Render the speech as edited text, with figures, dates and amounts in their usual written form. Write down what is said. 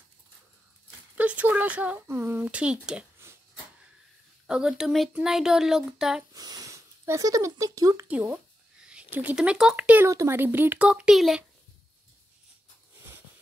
बस थोड़ा सा। ठीक है, अगर तुम्हें इतना ही डर लगता है। वैसे तुम इतने क्यूट क्यों हो? क्योंकि तुम एक कॉकटेल हो, तुम्हारी ब्रीड कॉकटेल है।